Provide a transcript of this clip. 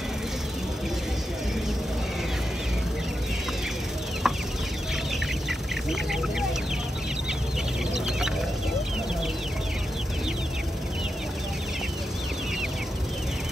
(no speech)